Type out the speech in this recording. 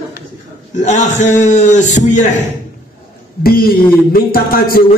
الأخ سويح بمنطقة.